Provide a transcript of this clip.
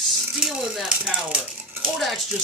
Stealing that power. Odak's just